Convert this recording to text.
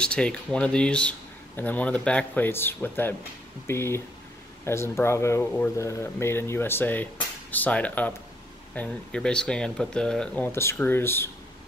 Take one of these and then one of the back plates with that B as in Bravo or the Made in USA side up, and you're basically going to put the one with the screws.